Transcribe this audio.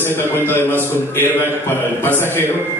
Z cuenta además con airbag para el pasajero.